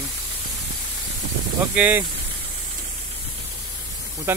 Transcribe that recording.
Oke. Hutan.